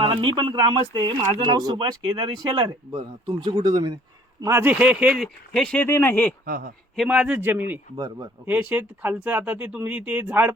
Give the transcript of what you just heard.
मी पण ग्रामस्थ आहे. माझं नाव सुभाष केदारी शेलार आहे. बरं, हा. तुमची कुठे जमीन आहे? माझे हे हे हे शेत आहे ना, हे हा हा हे माझंच जमीन आहे. बर बर हे शेत खालचं आता ते तुम्ही ते झाड.